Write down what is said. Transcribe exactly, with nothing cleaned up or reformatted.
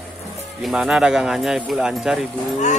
Gimana dagangannya Ibu, lancar Ibu?